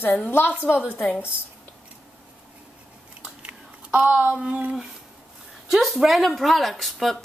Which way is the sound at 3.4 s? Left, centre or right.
Right.